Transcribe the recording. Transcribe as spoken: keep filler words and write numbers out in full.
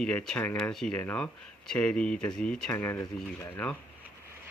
တယ်ခြံခန်းရှိတယ်နော်ချယ်ရီတစ်စီးခြံခန်းတစ်စီးယူလိုက်နော်။